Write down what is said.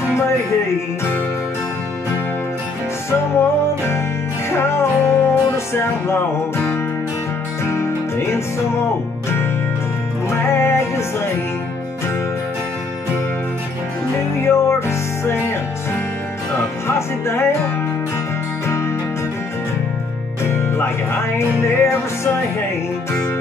Me. Someone called us outlaws in some old magazine. New York sent a posse down like I ain't never seen.